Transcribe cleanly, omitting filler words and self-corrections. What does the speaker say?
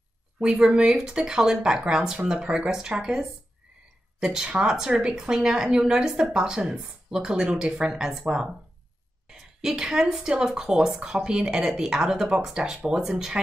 We've removed the colored backgrounds from the progress trackers. The charts are a bit cleaner, and you'll notice the buttons look a little different as well. You can still, of course, copy and edit the out-of-the-box dashboards and change